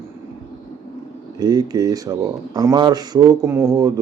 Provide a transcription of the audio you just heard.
হে কেশব, আমার শোক মোহ।